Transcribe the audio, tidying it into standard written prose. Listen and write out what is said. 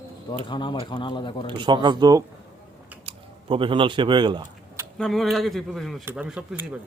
তোর খাওয়া আমার খাওয়া আলাদা করার তো সকাল তো প্রফেশনাল শেফ হয়ে গেল। না, আমি অনেক আগে থেকে প্রফেশনাল শেফ, আমি সব কিছুই পারি।